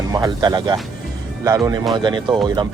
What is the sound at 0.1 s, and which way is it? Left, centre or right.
Speech, centre.